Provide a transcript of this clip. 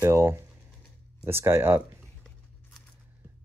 Fill this guy up.